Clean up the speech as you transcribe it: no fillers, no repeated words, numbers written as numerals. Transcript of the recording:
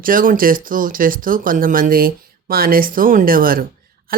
ఉద్యోగం చేస్తూ చేస్తూ కొంతమంది మానేస్తూ ఉండేవారు.